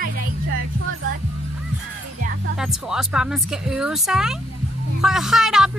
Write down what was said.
I dag, så jeg tror godt, det er derfor. Jeg tror også bare, man skal øve sig, ikke? Prøv højt op.